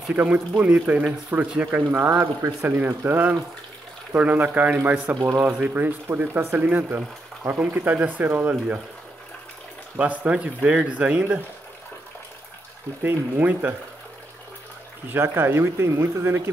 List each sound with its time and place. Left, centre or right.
0.1 s speech: centre
9.9 s speech: centre
13.0 s speech: right
15.0 s speech: right